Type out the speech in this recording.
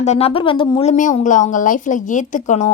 அந்த நபர் வந்து முழுமையாக உங்களை அவங்க லைஃப்பில் ஏற்றுக்கணும்.